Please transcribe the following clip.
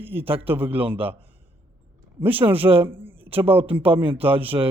I tak to wygląda. Myślę, że trzeba o tym pamiętać, że